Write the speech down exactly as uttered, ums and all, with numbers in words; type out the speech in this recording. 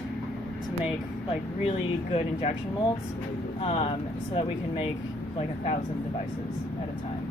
To make like really good injection molds, um, so that we can make like a thousand devices at a time.